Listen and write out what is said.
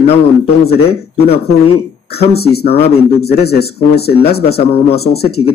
ནང་འུན་ཏོང་ཟེར་རེ་དུ་ན་ཁོང་ངི་ཁམས་སི་སྣང་བ་བིན་འདུག་ཟེར་རེ་ཟེར། ཁོང་ངི་ལས་བ་ས་མང་མོ་སོང་སེ་ཁྲི་ཀེ་